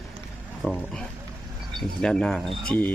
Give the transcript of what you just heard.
ก็ ด้านหน้าที่